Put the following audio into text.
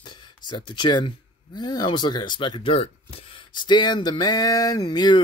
Set the chin. Almost looking at a speck of dirt. Stan the Man Muse.